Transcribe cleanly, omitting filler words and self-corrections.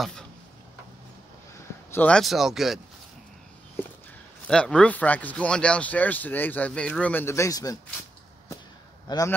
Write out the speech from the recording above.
So that's all good. That roof rack is going downstairs today because I've made room in the basement. And I'm